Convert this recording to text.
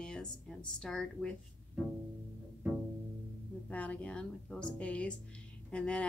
Is and start with that again, with those A's, and then.